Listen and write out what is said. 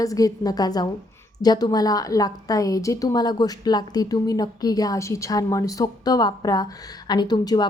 घेत नका जाऊ. ज्या तुम्हाला लागताय, जे तुम्हाला गोष्ट लागते तुम्ही नक्की घ्या. अशी छान मनसोक्त वापरा आणि तुमची.